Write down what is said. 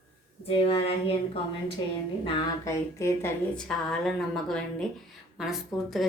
జై వారాహి అని కామెంట్ చేయండి. నాకైతే తల్లి చాలా నమ్మకం అండి, మనస్ఫూర్తిగా.